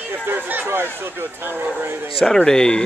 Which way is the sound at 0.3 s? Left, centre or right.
Right.